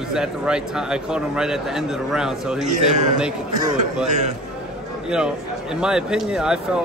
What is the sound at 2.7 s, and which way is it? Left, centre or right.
A man's voice, right.